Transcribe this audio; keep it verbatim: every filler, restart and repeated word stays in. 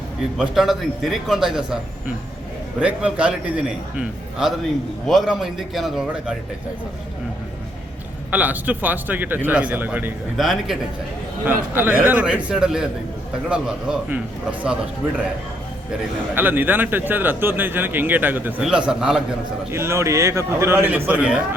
ಈಗ bus stand ಹತ್ರ ಹಿಂಗೆ ತಿರುಗ್ಕೊಂತ ಇದೆ ಸರ್. ಹ್ಮ್ ಬ್ರೇಕ್ ಮೇಲೆ ಕಾಲಿಟ್ಟಿದ್ದೀನಿ. ಹ್ಮ್. ಆದ್ರೆ ನೀವು ಹೋಗ್ರಮ್ಮ ಹಿಂದಕ್ಕೆ ಏನಾದ್ರು ಒಳಗಡೆ ಗಾಡಿ ಟಚ್ ಆಯ್ತು ಸರ್. ಹ್ಮ್ ಹ್ಮ್ ಹ್ಮ್. ಅಲ್ಲ, ಅಷ್ಟು ಫಾಸ್ಟ್ ಆಗಿ ಟಚ್ ಆಗಿದೆಯಲ್ಲ ಇಲ್ಲ ಸರ್, ಗಾಡಿ ಈಗ? ನಿಧಾನಕ್ಕೆ ಟಚ್ ಆಗಿದೆ. ಹಾ, ಅಲ್ಲ, ನಿಧಾನಕ್ಕೆ- ಎರಡು ರೈಟ್ ಸೈಡ್ ಅಲ್ಲಿ ಅದು ತಗಡಲ್ವಾ ಅದು? ಹ್ಮ್. ಪ್ರಸಾದ್ ಅಷ್ಟು ಬಿಟ್ರೆ ಬೇರೆ ಇನ್ನೇನಿಲ್ಲ. ಅಲ್ಲ, ನಿಧಾನ ಟಚ್ ಆದ್ರೆ ಹತ್ತು ಹದಿನೈದು ಜನಕ್ಕೆ ಹೆಂಗೇಟ್ ಆಗುತ್ತೆ ಸರ್? ಇಲ್ಲ ಸರ್, ನಾಲ್ಕು ಜನ ಸರ್ ಅಷ್ಟೇ. ಇಲ್ಲಿ ನೋಡಿ, ಏಕ ಕೂತಿರೋ ಅವ್ರ ಗಾಡೀಲಿ ಇಬ್ಬರಿಗೆ.